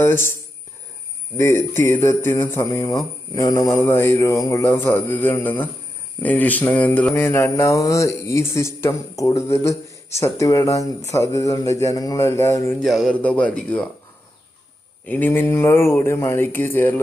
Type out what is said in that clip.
തീരത്തിന് സമീപം ന്യൂനമർദ്ദമായി രൂപം കൊള്ളാൻ സാധ്യതയുണ്ടെന്ന് നിരീക്ഷണ കേന്ദ്രം. രണ്ടാമത് ഈ സിസ്റ്റം കൂടുതൽ ശക്തിപ്പെടാൻ സാധ്യതയുണ്ട്. ജനങ്ങളെല്ലാവരും ജാഗ്രത പാലിക്കുക. ഇടിമിന്നലോടുകൂടി മഴയ്ക്ക് കേരള.